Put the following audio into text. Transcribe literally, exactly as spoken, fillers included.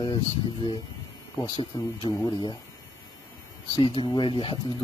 سيد وسيط الجمهورية، سيد الوالي حط.